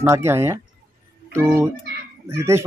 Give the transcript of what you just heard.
बना के आए हैं। तो हितेश।